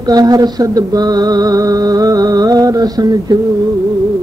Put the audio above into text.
قہر صد بار سمجھو۔